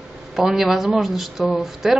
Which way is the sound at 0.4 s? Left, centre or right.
Centre.